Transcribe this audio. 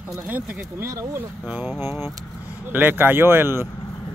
A la gente que comiera uno. No. Le cayó el...